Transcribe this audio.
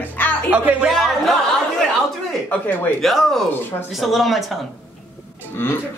Okay, wait. Yeah, no, I'll do it. I'll do it. Okay, wait. Yo. Just a little on my tongue.